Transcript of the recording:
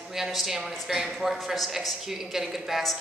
We understand when it's very important for us to execute and get a good basket.